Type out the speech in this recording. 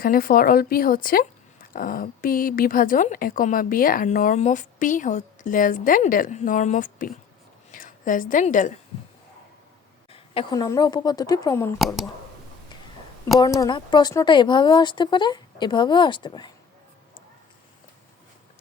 এখানে for all P হচ্ছে P বিভাজন এ কমা B R norm of P less than del, norm of P less than del. এখন আমরা উপপাদ্যটি প্রমাণ করব। বর্ণনা, প্রশ্নটা এভাবেও আসতে পারে, এভাবেও আসতে পারে।